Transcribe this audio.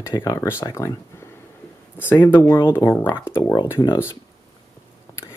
Take out recycling. Save the world or rock the world, who knows?